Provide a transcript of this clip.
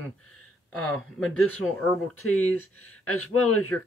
Medicinal herbal teas, as well as your